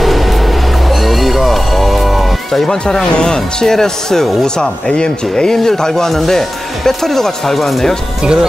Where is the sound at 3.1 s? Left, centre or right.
Left; by 7.9 s centre.